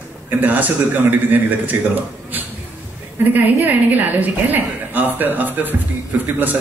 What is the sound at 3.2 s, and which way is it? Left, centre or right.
A woman's voice, right.